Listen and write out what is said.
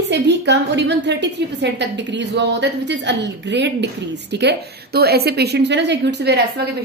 से भी कम और इवन 33% तक डिक्रीज हुआ होता है, तो which is a great decrease, ठीक है। तो ऐसे पेशेंट्स में ना, जो acute severe asthma के।